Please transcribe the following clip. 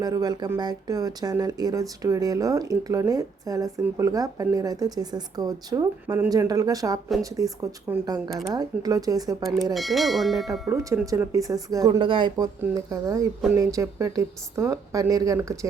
Welcome back to our channel. ఈరోజు వీడియోలో ఇంట్లోనే చాలా సింపుల్గా పన్నీర్ అయితే చేసేసుకోవచ్చు. మనం జనరల్గా షాప్ నుంచి తీసుకొచ్చుకుంటాం కదా, ఇంట్లో చేసే పన్నీర్ అయితే వండేటప్పుడు చిన్న చిన్న పీసెస్గా గుండగా అయిపోతుంది కదా. ఇప్పుడు నేను చెప్పే టిప్స్తో పన్నీర్ కనుక